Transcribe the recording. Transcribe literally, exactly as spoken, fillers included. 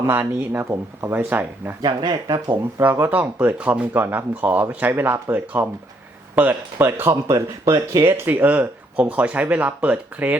ประมาณนี้นะผมเอาไว้ใส่นะ อย่างแรกนะผมเราก็ต้องเปิดคอมกันก่อนนะ ผมขอใช้เวลาเปิดคอม เปิดเปิดคอมเปิดเปิดเคสสิเออ ผมขอใช้เวลาเปิดเคส